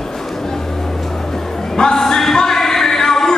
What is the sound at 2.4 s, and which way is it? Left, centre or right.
Music, centre.